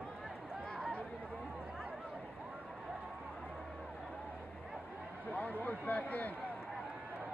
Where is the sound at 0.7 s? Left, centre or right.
Left.